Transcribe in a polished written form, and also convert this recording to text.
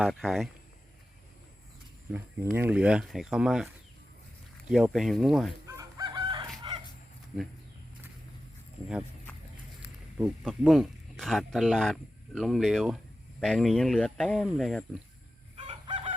าดขาย นะนี่ยังเหลือให้เข้ามา เกี่ยวไปให้งัว นี่ นะครับ ปลูกผักบุ้งขาดตลาดล้มเหลว แปลงนี้ยังเหลือเต็มเลยครับ